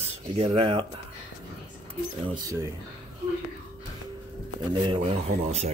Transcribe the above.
To get it out. And let's see. And then, well, hold on a second.